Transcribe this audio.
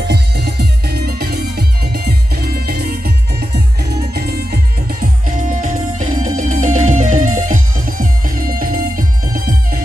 (no speech)